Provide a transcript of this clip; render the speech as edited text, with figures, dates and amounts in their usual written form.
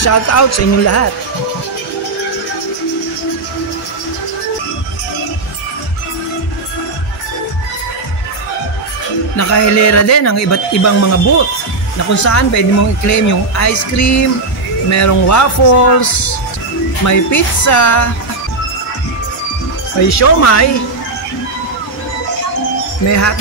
Shout out sa inyong lahat. Nakahilera din ang iba't ibang mga booth na kung saan pwede mong i-claim yung ice cream, merong waffles, may pizza, may siomai, may hot